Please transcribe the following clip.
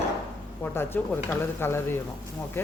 போட்டாச்சு. ஒரு colour கலரிடணும். Okay.